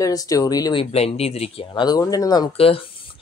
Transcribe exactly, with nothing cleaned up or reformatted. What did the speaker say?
ഒരു സ്റ്റോറിയിൽ പോയി ബ്ലെൻഡ് ചെയ്തിരിക്കുകയാണ്. അതുകൊണ്ട് തന്നെ നമുക്ക്.